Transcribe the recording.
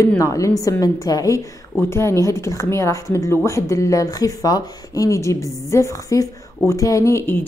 بنه للمسمن تاعي، وتاني هذيك الخميره راح تمدلو واحد الخفة، يعني يجي بزاف خفيف وتاني.